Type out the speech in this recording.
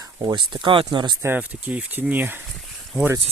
Ось така от вона росте в такій в тіні гори.